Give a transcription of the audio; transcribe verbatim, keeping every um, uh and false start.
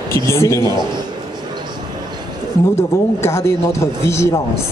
Qu'il y a eu des morts. Nous devons garder notre vigilance.